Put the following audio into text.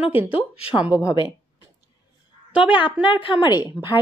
কিন্তু সম্ভব হবে। তবে আপনার খামারে।